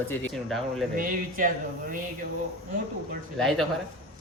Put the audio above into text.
25 નું ઢાંકણું લેતા. મેં વિચારતો પણ એ કે બહુ મોટું પડશે. લાય તો ખરા.